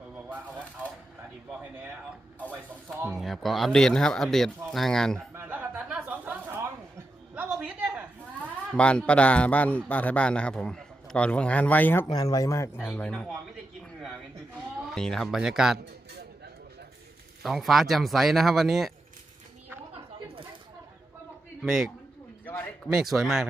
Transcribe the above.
บอกว่าเอาตาดินบอกให้แน่เอาไว้สองซอง นี่ครับก็อัปเดตนะครับ อัปเดตหน้างาน แล้วก็ตัดมาสองช่อง แล้วบ่ผิดเนี่ย บ้านป้าดาบ้านป้าไทยบ้านนะครับ ผมก็ถือว่างานไวครับ งานไวมากงานไวมาก ไม่ได้กินเหงื่อเป็น นี่นะครับ บรรยากาศท้องฟ้าแจ่มใสนะครับ วันนี้ เมฆเมฆสวยมาก